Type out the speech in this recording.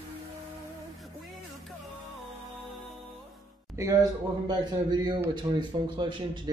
Hey guys, welcome back to another video with Tony's Phone Collection. Today